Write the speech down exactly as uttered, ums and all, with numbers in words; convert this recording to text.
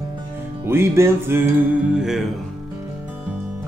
We've been through hell.